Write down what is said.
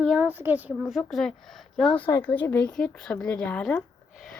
Yağsı gerçekten bu çok güzel. Yağsı arkadaşlar belki tutabilir yani.